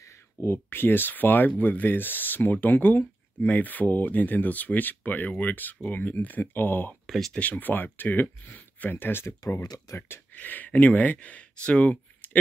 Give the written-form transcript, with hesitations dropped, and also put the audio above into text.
or PS5 with this small dongle made for Nintendo Switch, but it works for PlayStation 5 too. Fantastic product. Anyway, so.